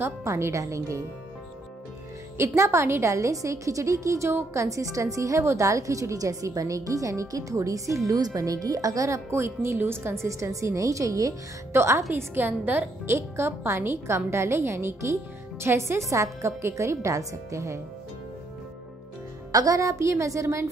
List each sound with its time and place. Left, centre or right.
0.2 s a woman's voice: right
2.3 s a woman's voice: right
8.4 s speech: right
9.3 s a woman's voice: right
10.2 s a woman's voice: right
11.7 s a woman's voice: right
12.1 s a woman's voice: right
13.0 s a woman's voice: right
16.1 s a woman's voice: right
19.5 s a woman's voice: right